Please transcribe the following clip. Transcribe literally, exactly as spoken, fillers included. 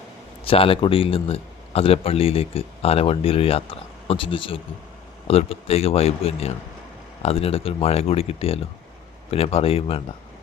ചാലക്കുടിയിൽ നിന്ന് അതിരപ്പള്ളിയിലേക്ക് ആനവണ്ടിയിലൊരു യാത്ര ഒന്ന് ചിന്തിച്ച് നോക്കൂ, അതൊരു പ്രത്യേക വൈബ് തന്നെയാണ്. അതിനിടയ്ക്കൊരു മഴ കൂടി കിട്ടിയാലോ, പിന്നെ പറയുകയും വേണ്ട.